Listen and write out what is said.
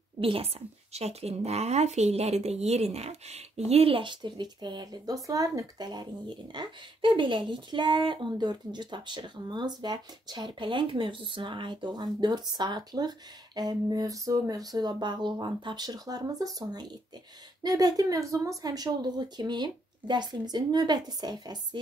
Biləsən şəklində feilləri də yerinə yerləşdirdik, dəyərli dostlar, nöqtələrin yerinə və beləliklə 14-cü tapşırığımız və çərpələng mövzusuna aid olan 4 saatlıq mövzu ilə bağlı olan tapşırıqlarımız da sona yetdi. Növbəti mövzumuz həmişə olduğu kimi dərsimizin növbəti səhifəsi.